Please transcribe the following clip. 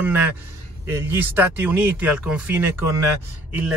Gli Stati Uniti, al confine con il